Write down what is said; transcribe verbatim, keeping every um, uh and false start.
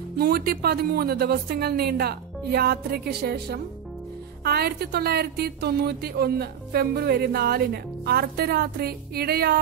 നൂറ്റി പതിമൂന്ന് ദിവസങ്ങൾ നീണ്ട യാത്രയ്ക്ക് ശേഷം ആയിരത്തി തൊള്ളായിരത്തി തൊണ്ണൂറ്റി ഒന്ന് ഫെബ്രുവരി നാലിന് അർദ്ധരാത്രി ഇടയാ.